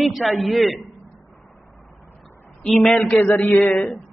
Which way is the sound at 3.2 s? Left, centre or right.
Left.